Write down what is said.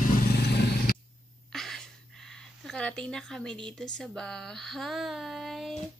Nakarating na kami dito sa bahay.